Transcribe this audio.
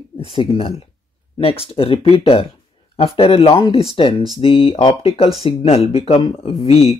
signal. Next, repeater. After a long distance, the optical signal become weak.